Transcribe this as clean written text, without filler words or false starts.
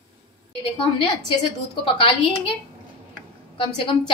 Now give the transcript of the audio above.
ये देखो हमने अच्छे से दूध को पका लिए हैंगे, कम से कम।